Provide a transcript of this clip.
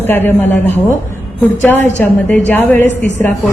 सहकार्य मला राहावं. पुढच्या ह्याच्यामध्ये ज्या वेळेस तिसरा कोट.